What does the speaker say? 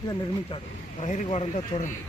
నిర్మించాడు. ప్రహరీ గోడ అంతా చూడండి.